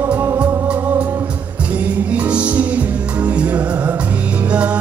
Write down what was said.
厳しるや。